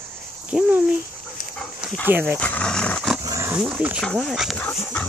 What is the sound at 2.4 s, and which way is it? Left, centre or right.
Speech, centre.